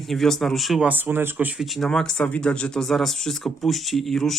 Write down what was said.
Wiosna ruszyła, słoneczko świeci na maksa, widać, że to zaraz wszystko puści i ruszy.